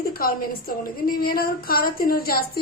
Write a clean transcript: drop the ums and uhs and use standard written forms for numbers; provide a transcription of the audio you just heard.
ಕಾಳು ಮೆಣಸು ತಗೊಂಡಿದ್ದೀನಿ. ನೀವೇನಾದ್ರೂ ಖಾರ ತಿನ್ನೋದು ಜಾಸ್ತಿ.